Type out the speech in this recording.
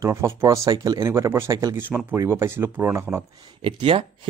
তোমাৰ phosphorus cycle, এনেকুৱা টাইপৰ চাইকেল কিছুমান পঢ়িব পাইছিলোঁ পুৰণাখনত। এতিয়া।